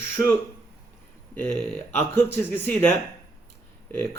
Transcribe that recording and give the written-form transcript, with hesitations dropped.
Şu akıl çizgisiyle.